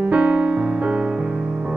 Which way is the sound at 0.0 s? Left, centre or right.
Right.